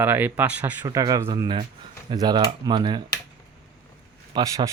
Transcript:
তারা এই 500-700 টাকার জন্যে যারা মানে 500-700।